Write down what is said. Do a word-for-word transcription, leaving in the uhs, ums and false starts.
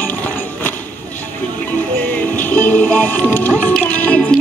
You got too much.